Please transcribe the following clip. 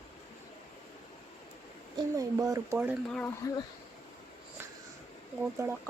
એમાંય બર પડે માણસને ગોદડા.